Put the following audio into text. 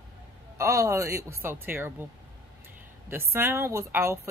Oh, it was so terrible. The sound was awful.